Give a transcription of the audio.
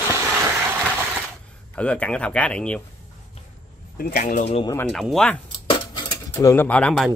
Thử là cân cái thau cá này nhiêu. Tính cân luôn luôn mà nó manh động quá. Lương nó bảo đảm ba.